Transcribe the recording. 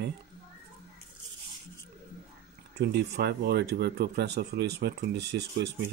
25 और 85। तो फ्रेंड्स आप लोग इसमें 26 को इसमें।